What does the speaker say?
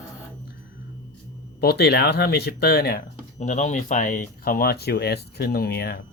ปกติแล้วถ้ามี shifter เนี่ย มันจะต้องมีไฟคำว่า QS ขึ้นตรงนี้นะครับ